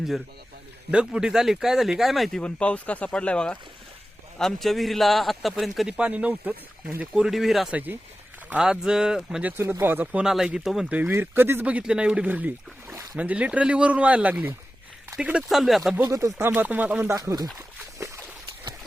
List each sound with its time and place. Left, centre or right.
0.9 s a man's voice: centre
2.4 s a man's voice: centre
6.0 s speech: centre
7.7 s speech: right
8.4 s speech: centre
9.4 s speech: right
10.2 s a man's voice: centre
11.1 s speech: right
11.6 s speech: centre
15.4 s a man's voice: centre
16.0 s speech: right
16.5 s speech: right
17.1 s speech: right
17.9 s a sound: right